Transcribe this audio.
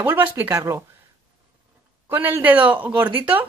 Vuelvo a explicarlo. Con el dedo gordito.